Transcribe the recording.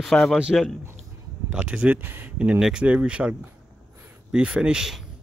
Five as yet. That is it. In the next day we shall be finished.